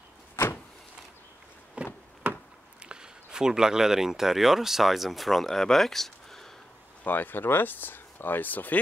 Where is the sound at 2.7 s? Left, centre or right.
Centre.